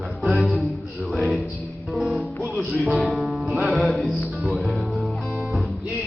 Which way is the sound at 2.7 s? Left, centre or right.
Right.